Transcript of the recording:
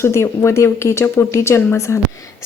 वसुदेव व देवकीच्या पोटी जन्म झाला.